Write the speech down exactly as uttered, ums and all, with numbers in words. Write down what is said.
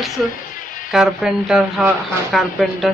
Carpenter carpenter.